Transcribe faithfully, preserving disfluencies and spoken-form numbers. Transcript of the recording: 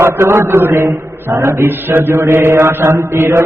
কত দূরে, সারা বিশ্ব জুড়ে অশান্তির।